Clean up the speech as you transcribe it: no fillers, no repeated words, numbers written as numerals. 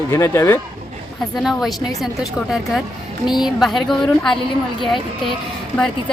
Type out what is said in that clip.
घेण्यात यावे. माझं नाव वैष्णवी संतोष कोठारकर. मी बाहेरगावावरून आलेली मुलगी आहे. इथे भरतीचा.